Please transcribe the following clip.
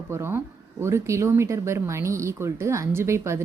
போகிறோம். 1 kilometre per money equal to 5 by